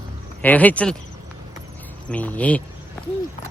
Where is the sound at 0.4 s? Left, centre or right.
Centre.